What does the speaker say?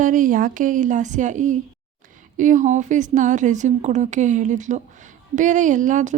ಯಾಕೆ ಈ ಲಾಸ್ಯ ಈ ಆಫೀಸ್ನ ರೆಸ್ಯೂಮ್ ಕೊಡೋಕೆ ಹೇಳಿದ್ಲು? ಬೇರೆ ಎಲ್ಲಾದರೂ.